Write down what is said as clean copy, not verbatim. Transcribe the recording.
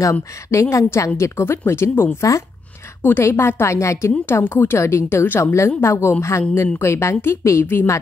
Ngầm để ngăn chặn dịch COVID-19 bùng phát. Cụ thể, ba tòa nhà chính trong khu chợ điện tử rộng lớn bao gồm hàng nghìn quầy bán thiết bị vi mạch.